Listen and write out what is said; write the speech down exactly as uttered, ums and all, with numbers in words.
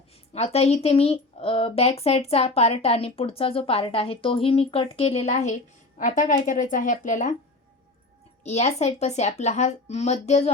आता इथे मी बॅक साईडचा पार्ट आणि पुढचा जो पार्ट आहे तोही मी कट केलेला आहे. आता काय करायचं आहे आपल्याला, या साईडपाशी आपला हा मध्य जो.